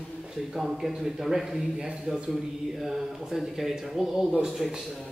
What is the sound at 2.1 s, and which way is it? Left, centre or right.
Speech, centre.